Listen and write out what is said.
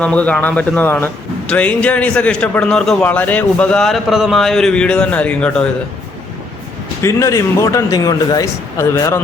നമുക്ക് കാണാൻ പറ്റുന്നതാണ്. ട്രെയിൻ ജേർണീസൊക്കെ ഇഷ്ടപ്പെടുന്നവർക്ക് വളരെ ഉപകാരപ്രദമായ ഒരു വീഡിയോ തന്നെ ആയിരിക്കും കേട്ടോ ഇത്. പിന്നെ ഒരു ഇമ്പോർട്ടൻറ്റ് തിങ് ഉണ്ട് ഗൈസ്, അത് വേറെ.